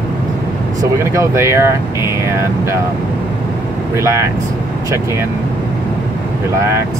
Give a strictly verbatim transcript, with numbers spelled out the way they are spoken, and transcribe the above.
So we're gonna go there and um, relax, check in, relax.